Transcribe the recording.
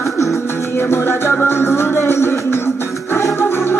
Ye mora jobangureni.